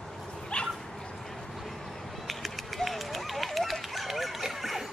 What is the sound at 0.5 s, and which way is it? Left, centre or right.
Dog, left.